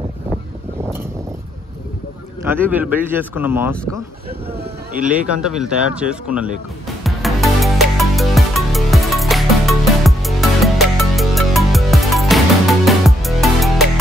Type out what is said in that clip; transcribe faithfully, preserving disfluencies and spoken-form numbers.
అది వీళ్ళు బిల్డ్ చేసుకున్న మాస్క్. ఈ లేక్ అంతా వీళ్ళు తయారు చేసుకున్న లేక్.